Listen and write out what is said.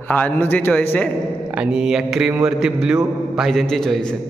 हा अन्नूची चॉईस आहे आणि या क्रीमवरती ब्ल्यू भाईजानची चॉईस आहे.